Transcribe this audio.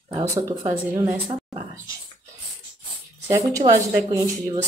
Tá? Eu só tô fazendo nessa parte. Se a cutilagem da cliente de vocês